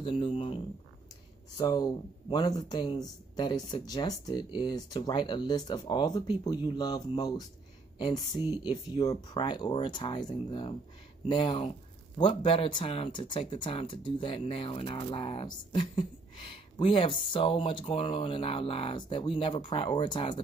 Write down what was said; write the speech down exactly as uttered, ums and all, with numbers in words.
The new moon. So one of the things that is suggested is to write a list of all the people you love most and see if you're prioritizing them. Now, what better time to take the time to do that now in our lives? We have so much going on in our lives that we never prioritize the